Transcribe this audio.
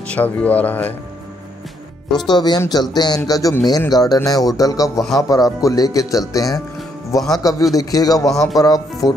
अच्छा व्यू आ रहा है। दोस्तों अभी हम चलते हैं इनका जो मेन गार्डन है होटल का, वहाँ पर आपको लेके चलते हैं। वहाँ का व्यू देखिएगा, वहाँ पर आप फोटो।